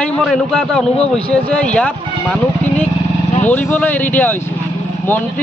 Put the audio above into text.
মোৰ এনেকুৱা এটা অনুভৱ হৈছে যে ইয়াত মানুহখিনিক মৰিবলৈ এৰি দিয়া হৈছে। মন্ত্ৰী।